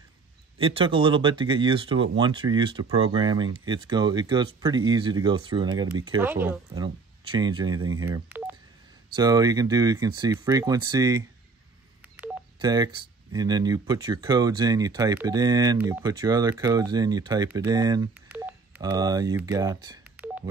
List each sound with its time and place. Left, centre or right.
0.6 s speech: centre
12.2 s telephone dialing: centre
12.5 s speech: centre